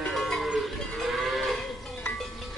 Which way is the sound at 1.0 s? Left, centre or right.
Centre.